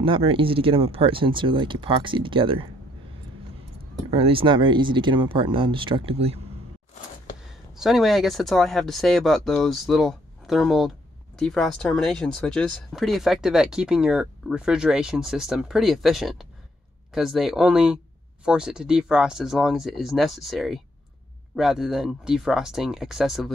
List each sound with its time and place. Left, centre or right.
0.0 s speech: centre
4.1 s speech: right
7.7 s speech: centre